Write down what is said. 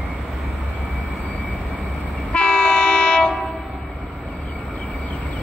(no speech)